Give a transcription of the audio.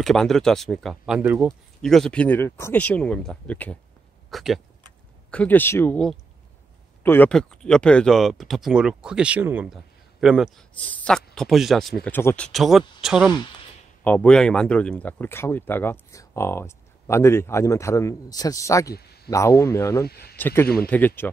이렇게 만들었지 않습니까? 만들고 이것을 비닐을 크게 씌우는 겁니다. 이렇게 크게 씌우고 또 옆에 저 덮은 거를 크게 씌우는 겁니다. 그러면 싹 덮어지지 않습니까? 저것처럼 모양이 만들어집니다. 그렇게 하고 있다가 마늘이 아니면 다른 새 싹이 나오면은 제껴주면 되겠죠.